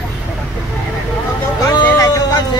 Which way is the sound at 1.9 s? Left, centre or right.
Left.